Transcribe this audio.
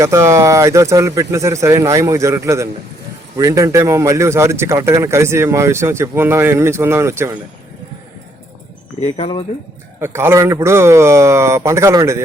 గత 5-6 సార్లు పెట్టినా సరే సరైన న్యాయం మాకు జరగట్లేదండి. ఇప్పుడు ఏంటంటే మేము మళ్ళీ ఒకసారి వచ్చి కలెక్టర్ గారిని కలిసి మా విషయం చెప్పుకుందామని, వినిపించుకుందామని వచ్చామండి. ఏ కాలం అది? కాలువ అండి, ఇప్పుడు పంట కాలువ అండి అది.